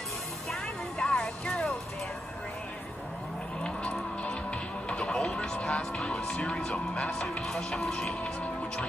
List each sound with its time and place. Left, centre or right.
0.5 s music: centre
4.2 s music: centre